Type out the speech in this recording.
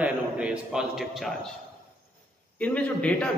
Anode rays, positive charge. इनमें जो data.